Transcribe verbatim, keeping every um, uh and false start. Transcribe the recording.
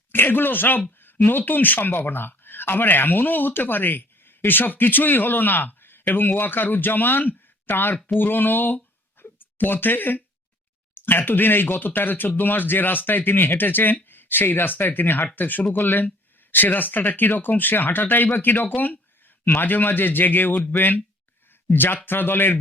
এগুলো সব নতুন সম্ভাবনা। আবার এমনও হতে পারে এসব কিছুই হলো না এবং ওয়াকারুজ্জামান তার পুরনো পথে, এতদিন এই গত তেরো চোদ্দ মাস যে রাস্তায় তিনি হেঁটেছেন সেই রাস্তায় তিনি হাঁটতে শুরু করলেন। সে রাস্তাটা কিরকম, সে হাঁটাটাই বা কিরকম, মাঝে মাঝে জেগে উঠবেন যাত্রা দলের।